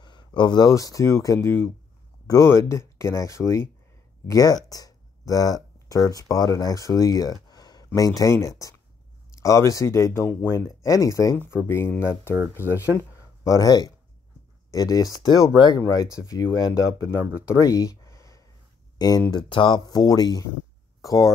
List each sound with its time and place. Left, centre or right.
0.0 s a sound: left
0.7 s speech: left
1.4 s speech: left
4.3 s speech: left
10.8 s speech: left
11.3 s speech: left
13.4 s speech: left
15.5 s speech: left
16.0 s speech: left
17.5 s a sound: left
18.9 s speech: left
19.3 s speech: left
20.0 s speech: left